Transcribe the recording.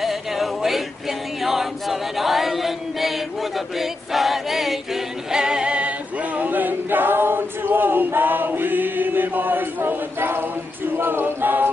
Awake in the arms of an island maid with a big fat aching head. Rolling down to old Maui, me boys, rolling down to old Maui.